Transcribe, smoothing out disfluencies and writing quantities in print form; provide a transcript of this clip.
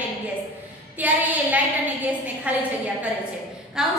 Gas, ત્યારે એ light અને ગેસને ખાલી જગ્યા કરે છે. કૌંસ.